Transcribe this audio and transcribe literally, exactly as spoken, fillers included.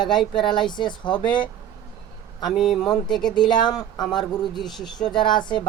জায়গায় প্যারালাইসিস হবে। আমি মন থেকে দিলাম। আমার গুরুজির শিষ্য যারা আছে।